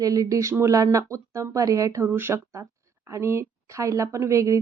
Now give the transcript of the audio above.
Dish मुलांना उत्तम पर्याय ठरू शकतात आणि खायला पण वेगळी.